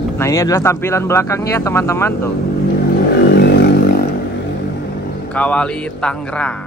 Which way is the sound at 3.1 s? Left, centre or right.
Left.